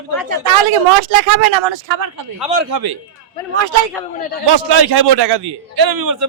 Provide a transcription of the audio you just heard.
আচ্ছা, তাহলে কি মশলা খাবে না মানুষ খাবার খাবে? খাবার খাবে। মানে মশলাই খাবে মনে হয় টাকা। মশলাই খাইবো টাকা দিয়ে, এরমই বলছে।